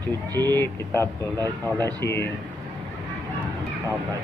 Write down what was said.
Cuci, kita boleh olesin obat.